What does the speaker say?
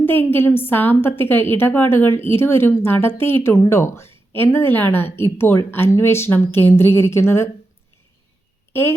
എന്തെങ്കിലും സാമ്പത്തിക ഇടപാടുകൾ ഇരുവരും നടത്തിയിട്ടുണ്ടോ എന്നതിലാണ് ഇപ്പോൾ അന്വേഷണം കേന്ദ്രീകരിക്കുന്നത്.